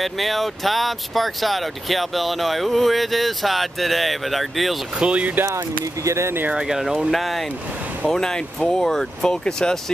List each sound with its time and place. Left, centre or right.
0.0 s speech: centre
4.9 s speech: right
6.0 s speech: right
6.5 s speech: centre
8.1 s speech: centre